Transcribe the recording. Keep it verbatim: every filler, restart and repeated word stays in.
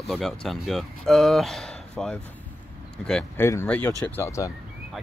Dog out of ten, go. Uh, five. Okay, Hayden, rate your chips out of ten.